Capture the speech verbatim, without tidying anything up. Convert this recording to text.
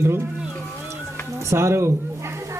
Sir.